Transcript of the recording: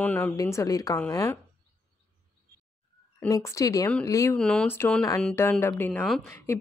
அப்படின்னு சொல்லியிருக்காங்க. Next idiom, leave no stone unturned அப்படின்னா.